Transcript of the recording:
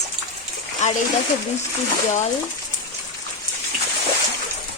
আর এই দেখো বৃষ্টির জল।